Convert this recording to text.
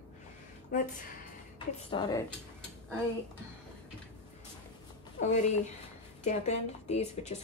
Let's get started. I already dampened these with just